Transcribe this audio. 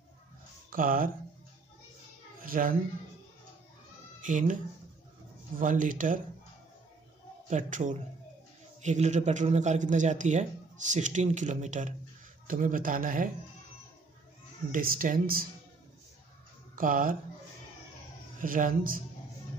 Car run in 1 litre petrol. 1 litre petrol में car कितना जाती है? 16 किलोमीटर। तो हमें बताना है distance car runs.